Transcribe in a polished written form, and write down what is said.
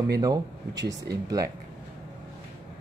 Terminal, which is in black.